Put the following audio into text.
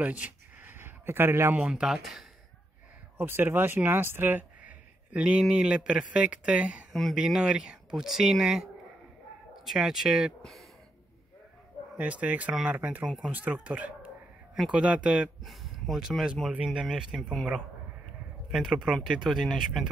Plăci pe care le-am montat. Observați și noastră liniile perfecte, îmbinări puține, ceea ce este extraordinar pentru un constructor. Încă o dată, mulțumesc mult vindemieftin.ro pentru promptitudine și pentru